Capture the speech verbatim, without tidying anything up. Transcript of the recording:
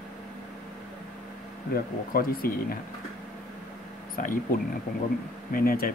เลือกหัวข้อที่สี่นะฮะ ภาษาญี่ปุ่นนะผมก็ไม่แน่ใจ